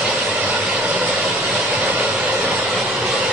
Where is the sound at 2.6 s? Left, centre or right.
Centre.